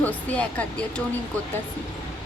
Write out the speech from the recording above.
ধরছি, এক হাত দিয়ে টোনিং করতেছি।